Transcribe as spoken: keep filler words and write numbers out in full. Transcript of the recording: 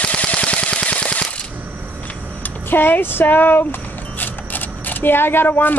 Okay, so yeah, I gotta wind